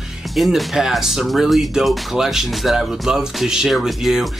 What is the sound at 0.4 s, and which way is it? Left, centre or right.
Speech, centre.